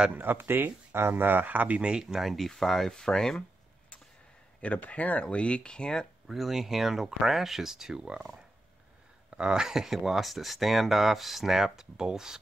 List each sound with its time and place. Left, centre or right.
0.1 s speech: right
1.8 s speech: right
2.1 s speech: centre
4.6 s speech: left
6.2 s speech: centre
9.4 s speech: centre